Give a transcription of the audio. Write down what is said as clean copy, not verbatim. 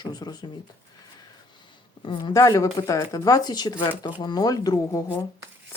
Зрозуміти. Далі ви питаєте, 24.02.